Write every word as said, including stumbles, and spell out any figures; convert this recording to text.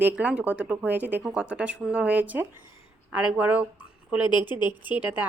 দেখলাম যে কতটুকু হয়েছে। দেখুন কতটা সুন্দর হয়েছে। আরেকবারও খুলে দেখছি দেখছি এটাতে।